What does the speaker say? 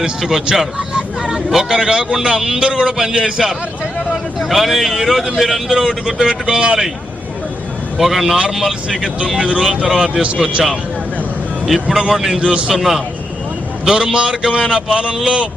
పరిస్థితికి వచ్చాడు. ఒక్కరు కాకుండా అందరూ కూడా పనిచేశారు. కానీ ఈ రోజు మీరందరూ ఒకటి గుర్తుపెట్టుకోవాలి, ఒక నార్మల్సీకి 9 రోజుల తర్వాత తీసుకొచ్చాం. ఇప్పుడు కూడా నేను చూస్తున్నా దుర్మార్గమైన పాలనలో.